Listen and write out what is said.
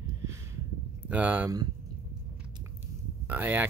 I